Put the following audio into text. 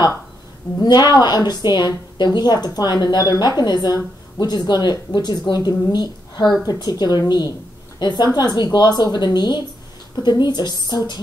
Now I understand that we have to find another mechanism which is going to meet her particular need. And sometimes we gloss over the needs, but the needs are so